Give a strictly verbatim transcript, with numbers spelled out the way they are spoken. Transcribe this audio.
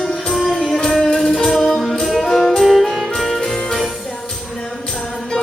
ไทยเริงรม ดังน้ำตาล